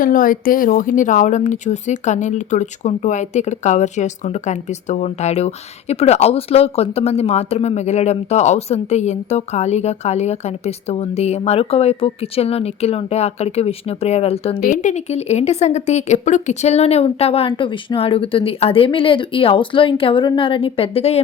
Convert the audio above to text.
లో అయితే రోహిణి రావడంని చూసి కన్నీళ్లు తుడుచుకుంటూ అయితే ఇక్కడ కవర్ చేసుకుంటూ కనిపిస్తూ ఉంటాడు. ఇప్పుడు హౌస్లో కొంతమంది మాత్రమే మిగలడంతో హౌస్ అంతా ఎంతో ఖాళీగా ఖాళీగా కనిపిస్తూ ఉంది. మరొక వైపు కిచెన్లో నిఖిల్ ఉంటే అక్కడికి విష్ణుప్రియ వెళ్తుంది. ఏంటి నిఖిల్, ఏంటి సంగతి, ఎప్పుడు కిచెన్లోనే ఉంటావా అంటూ విష్ణు అడుగుతుంది. అదేమీ లేదు, ఈ హౌస్లో ఇంకెవరున్నారని పెద్దగా ఏం